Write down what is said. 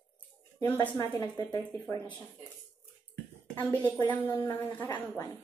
Yung basmati nagte-34 na siya. Ang bili ko lang noon mga nakaraang buwan.